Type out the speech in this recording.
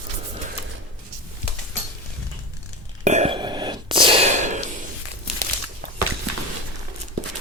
Evet.